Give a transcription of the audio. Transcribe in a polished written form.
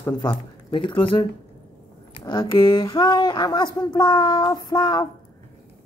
Aspen Fluff. Make it closer. Okay, hi, I'm Aspen Fluff. Fluff.